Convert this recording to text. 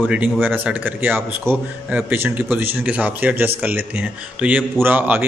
Reading वगैरह set करके आप उसको पेशेंट की पोजीशन के हिसाब से एडजस्ट कर लेते हैं। तो ये पूरा आगे।